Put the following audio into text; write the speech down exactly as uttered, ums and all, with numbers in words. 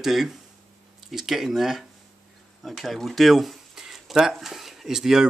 Do is get in there. Okay, we'll deal. That is the O.